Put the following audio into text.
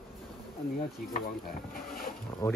那你要几个网台？我。